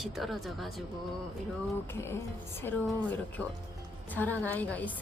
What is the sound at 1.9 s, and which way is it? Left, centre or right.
A woman's voice, centre.